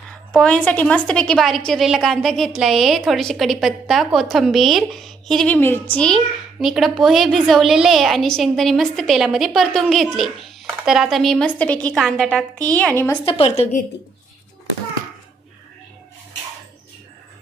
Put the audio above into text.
पोह्यांसाठी मस्तपैकी बारीक चिरलेला कांदा घेतला आहे, थोडीशी कढीपत्ता, कोथिंबीर, हिरवी मिरची आणि इकडं पोहे भिजवलेले आणि शेंगदाणे मस्त तेलामध्ये परतून घेतले. तर आता मी मस्तपैकी कांदा टाकते आणि मस्त परतून घेते.